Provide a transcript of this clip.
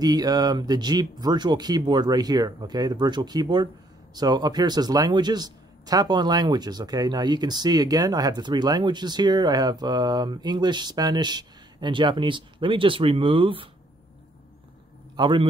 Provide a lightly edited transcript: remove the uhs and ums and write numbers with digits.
The Jeep virtual keyboard right here, okay, the virtual keyboard. So up here it says languages. Tap on languages, okay? Now you can see, again, I have the three languages here. I have English, Spanish, and Japanese. Let me just remove. I'll remove.